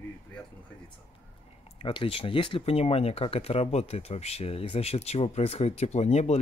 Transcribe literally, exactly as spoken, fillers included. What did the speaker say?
И приятно находиться. Отлично. Есть ли понимание, как это работает вообще и за счет чего происходит тепло? Не было